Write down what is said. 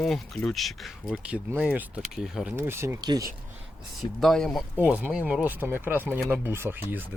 Ключик викидний, ось такий гарнюсінький. Сідаємо. О, з моїм ростом якраз мені на бусах їздити.